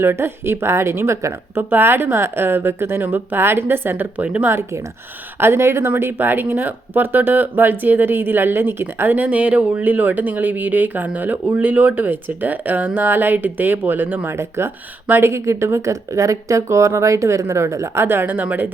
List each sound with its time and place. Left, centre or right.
0.0 s speech: right
1.7 s speech: right
4.4 s speech: right
14.3 s speech: right
15.0 s speech: right
15.3 s speech: right